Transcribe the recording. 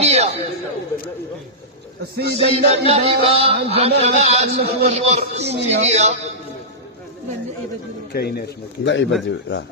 السيدة النائبة عن جماعة المشور الستينية. كايناش نائبة.